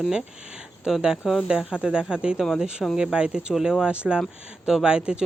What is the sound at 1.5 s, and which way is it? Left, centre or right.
Speech, centre.